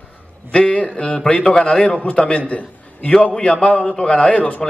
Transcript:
Del proyecto ganadero justamente. Y yo hago un llamado a nuestros ganaderos con